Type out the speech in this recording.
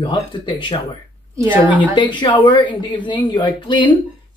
You have to take shower. Yeah, so when you take shower in the evening, you are clean.